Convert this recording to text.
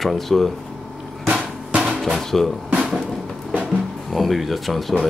Transfer. Normally we just transfer.